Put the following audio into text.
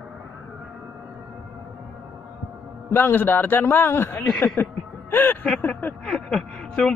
Bang, geus darcan, Bang.